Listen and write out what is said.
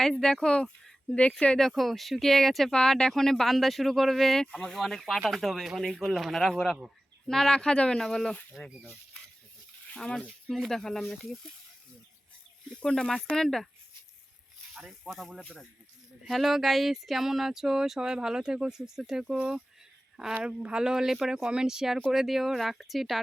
Guys দেখো, দেখছো, এই দেখো শুকিয়ে গেছে পাট, এখন বান্দা শুরু করবে। আমাকে অনেক পাট আনতে হবে এখন, এই করলে হবে না। রাখো রাখো। না, রাখা যাবে না, বলো। রেখে দাও। আমার মুখ দেখালাম না, ঠিক আছে? কোনটা, মাঝখানেরটা? আরে কথা বলে তো রাখবো। হ্যালো গাইস, কেমন আছো সবাই? ভালো থেকো, সুস্থ থেকো, আর ভালো হলে পরে কমেন্ট শেয়ার করে দিও। রাখছি।